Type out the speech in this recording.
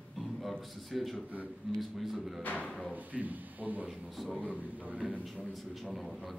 Ako se sjećate, mi smo izabrani kao tim odvažno sa ogromnim povjerenjem članica i članova.